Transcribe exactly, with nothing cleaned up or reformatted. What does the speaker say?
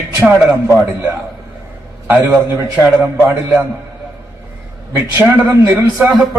ഭിക്ഷാടനം പാടില്ല. ആര് പറഞ്ഞു ഭിക്ഷാടനം പാടില്ല? ഭിക്ഷാടനം നിരുത്സാഹപ്പെടു.